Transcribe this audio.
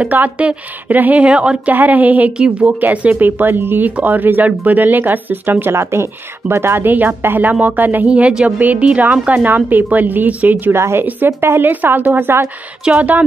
भड़काते रहे हैं और कह रहे हैं कि वो कैसे पेपर लीक और रिजल्ट बदलने का सिस्टम चलाते हैं। बता दें, यह पहला मौका नहीं है जब बेदीराम का नाम पेपर लीक से जुड़ा है। इससे पहले साल 2014